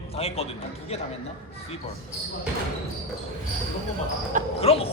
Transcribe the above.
당했거든요. 두 개 당했나? 씨발. 그런 거.